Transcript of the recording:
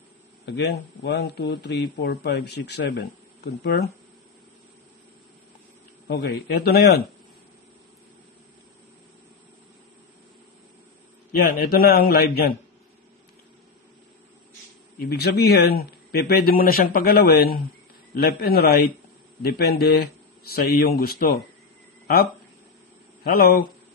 Again, 1, 2, 3, 4, 5, 6, 7. Confirm. Okay, eto na yon. Yan, eto na ang live niyan. Ibig sabihin, pwede mo na siyang pagalawin, left and right, depende sa iyong gusto. Up. Hello.